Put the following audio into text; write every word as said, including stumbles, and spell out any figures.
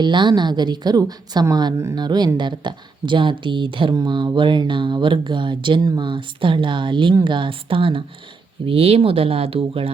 ಎಲ್ಲ ನಾಗರಿಕರು ಸಮಾನರು ಎಂದರ್ಥ. ಜಾತಿ, ಧರ್ಮ, ವರ್ಣ, ವರ್ಗ, ಜನ್ಮ, ಸ್ಥಳ, ಲಿಂಗ, ಸ್ಥಾನ ಇವೇ ಮೊದಲಾದವುಗಳ.